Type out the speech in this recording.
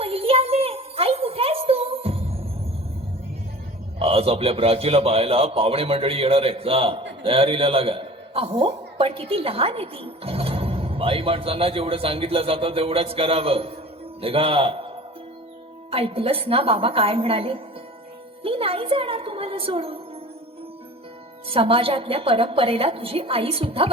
पहिली आले. आई, कुठे आहेस तू? आज आपल्या प्राचीला पाहायला पाहुणे मंडळी येणार आहेत. जा, तयारीला लागा. अहो, पण किती लहान आहे ती. बाई माणसांना जेवढं सांगितलं जातं तेवढंच करावं. निघा. ऐकलंस ना बाबा काय म्हणाले? मी नाही जाणार तुम्हाला सोडून. समाजातल्या परंपरेला तुझी आई सुद्धा.